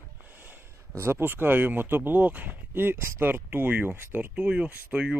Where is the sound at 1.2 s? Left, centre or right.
Right.